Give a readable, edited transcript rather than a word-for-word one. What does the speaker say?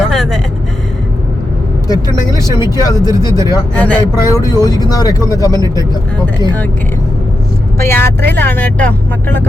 അതെ. തെറ്റുണ്ടെങ്കിൽ ക്ഷമിക്കുക, അത് തിരുത്തി തരിക. എന്റെ അഭിപ്രായത്തോട് യോജിക്കുന്നവരൊക്കെ ഒന്ന് കമന്റ് ഇട്ടേക്കുക. ഓക്കെ. ഓക്കെ. അപ്പൊ യാത്രയിലാണ് കേട്ടോ, മക്കളൊക്കെ.